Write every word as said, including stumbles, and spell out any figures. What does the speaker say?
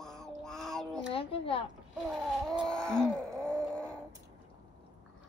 うん。